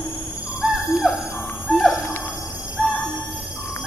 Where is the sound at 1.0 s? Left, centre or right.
Centre.